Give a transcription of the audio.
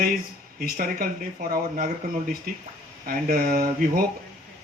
Is historical day for our Nagarkurnool district, and we hope.